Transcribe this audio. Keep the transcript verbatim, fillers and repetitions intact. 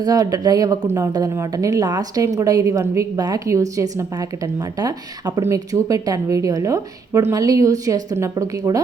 Dry అవ్వకుండా ఉంటుంది అనమాట. నేను లాస్ట్ టైం కూడా ఇది one week back use చేసిన ప్యాకెట్ అనమాట. అప్పుడు మీకు చూపెట్టాను వీడియోలో. ఇప్పుడు మళ్ళీ యూజ్ చేస్తున్నప్పటికి కూడా.